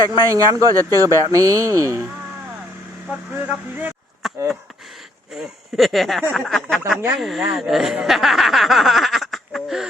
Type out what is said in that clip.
ก ไม่งั้นก็จะเจอแบบนี้ ก็คือครับพี่เล็ก มันต้องยั่งนะ เออ